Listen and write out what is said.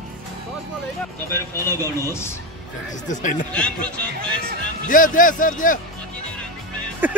तपाईँहरू फलो गर्नुहोस्। त्यस्तो छैन। राम्रो छ प्रयास, राम्रो। दियो दियो सर दियो। अति नै राम्रो प्रयास।